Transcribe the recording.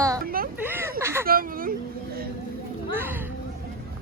İstanbul'un.